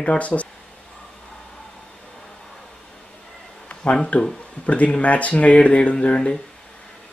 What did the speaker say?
Dots 1 2. ఇప్పుడు దీనికి matching అయ్యేది ఏడు చూడండి.